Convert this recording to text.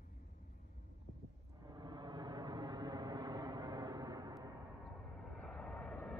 (no speech)